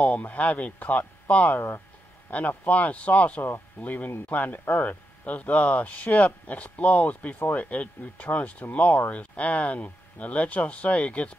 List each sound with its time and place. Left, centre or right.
0.0 s speech: left